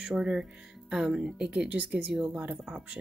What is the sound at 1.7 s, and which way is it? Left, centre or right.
Speech, right.